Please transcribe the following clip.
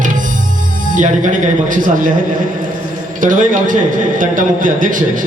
या ठिकाणी काही बक्षीस आलेले आहेत. कडवई गावचे तंटामुक्ती अध्यक्ष.